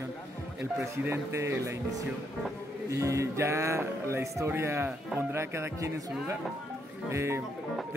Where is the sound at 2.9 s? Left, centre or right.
Right.